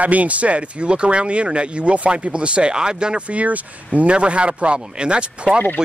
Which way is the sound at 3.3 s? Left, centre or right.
Right.